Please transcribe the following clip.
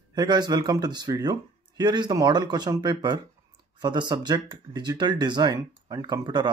Hey guys, welcome to this video. Here is the model question paper for the subject Digital Design and Computer.